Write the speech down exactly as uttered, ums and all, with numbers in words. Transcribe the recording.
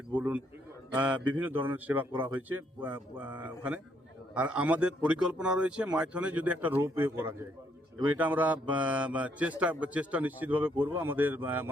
বলুন, আহ, বিভিন্ন ধরনের সেবা করা হয়েছে আহ, আহ, ওখানে। আর আমাদের পরিকল্পনা রয়েছে মাইথনে যদি একটা রোপওয়ে করা যায়, এবং এটা আমরা আহ, চেষ্টা চেষ্টা নিশ্চিতভাবে করব আমাদের। আহ,